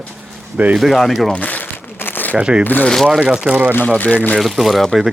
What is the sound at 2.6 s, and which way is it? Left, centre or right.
Speech, left.